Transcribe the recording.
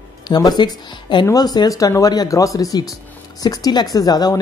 Number 6, annual sales turnover या gross receipts 60 lakh से ज़्यादा होने।